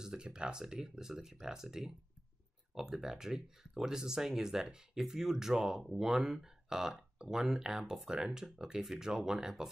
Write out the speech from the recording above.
This is the capacity. This is the capacity of the battery. So what this is saying is that if you draw one amp of current, okay, if you draw 1 amp of